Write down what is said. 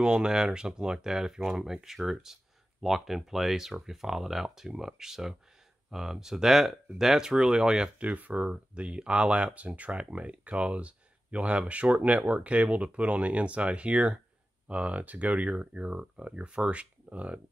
On that or something like that if you want to make sure it's locked in place or if you file it out too much. So that's really all you have to do for the iLapse and TrackMate, because you'll have a short network cable to put on the inside here to go to your first